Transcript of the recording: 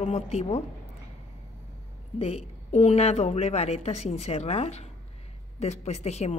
Motivo de una doble vareta sin cerrar, después tejemos.